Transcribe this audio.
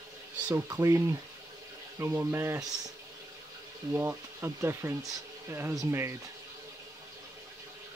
So clean, no more mess. What a difference it has made.